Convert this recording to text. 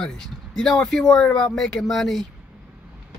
You know, if you're worried about making money,